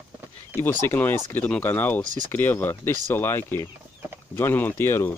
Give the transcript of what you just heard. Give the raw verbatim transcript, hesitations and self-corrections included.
E você que não é inscrito no canal, se inscreva, deixe seu like. Johnny Monteiro.